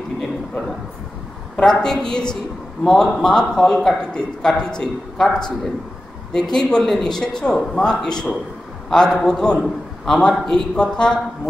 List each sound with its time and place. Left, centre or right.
1.6 s a man's voice: centre